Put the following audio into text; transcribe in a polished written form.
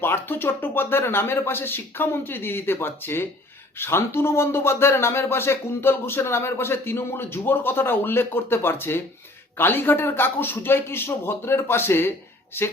পার্থ চট্টোপাধ্যায়ের নামের পাশে শিক্ষামন্ত্রী দিয়ে দিতে পারছে, শান্তনু বন্দ্যোপাধ্যায়ের নামের পাশে, কুন্তল ঘোষের নামের পাশে তৃণমূল যুবর কথাটা উল্লেখ করতে পারছে, কালীঘাটের কাকু সুজয় কৃষ্ণ ভদ্রের পাশে সে